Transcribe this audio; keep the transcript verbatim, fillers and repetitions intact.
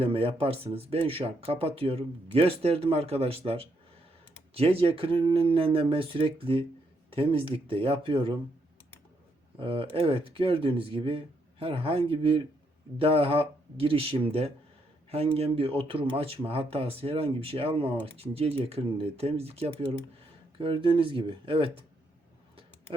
Yaparsınız. Ben şu an kapatıyorum. Gösterdim arkadaşlar. C C Cleaner'le ben sürekli temizlikte yapıyorum. Ee, evet, gördüğünüz gibi herhangi bir daha girişimde herhangi bir oturum açma hatası, herhangi bir şey almamak için C C Cleaner'le temizlik yapıyorum. Gördüğünüz gibi. Evet.